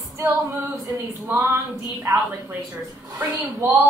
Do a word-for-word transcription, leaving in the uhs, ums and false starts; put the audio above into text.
Still moves in these long, deep outlet glaciers, bringing walls.